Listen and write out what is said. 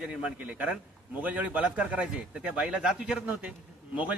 निर्माण केले. कारण मोगल ज्यावेळी बलात्कार करायचे तर त्या बाईला जात विचारत नव्हते. मोगल.